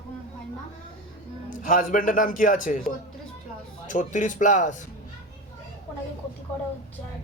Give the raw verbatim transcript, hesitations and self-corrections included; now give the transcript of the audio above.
হয় না। হাজবেন্ডের নাম কি আছে? ছত্রিশ প্লাস। ছত্রিশ প্লাস। ওনাকে ক্ষতি করা হচ্ছে। আর।